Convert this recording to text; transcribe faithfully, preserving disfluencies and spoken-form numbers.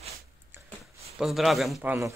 Pozdrawiam panów.